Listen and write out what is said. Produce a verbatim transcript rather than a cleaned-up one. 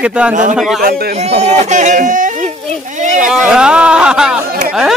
Gitu anten. Gitu anten. Ah.